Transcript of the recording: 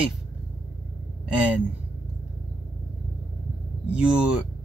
And you